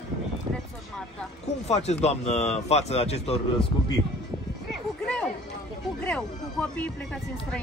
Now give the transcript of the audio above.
Prețuri mari, da. Cum faceți, doamnă, față acestor scumpiri? Cu greu, cu greu, cu copiii plecați în străinătate.